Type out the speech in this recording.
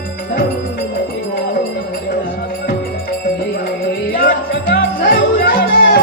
या जगात.